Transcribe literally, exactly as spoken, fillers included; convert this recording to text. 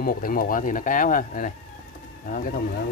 Một tặng một thì nó có áo ha, đây này. Đó, cái thùng.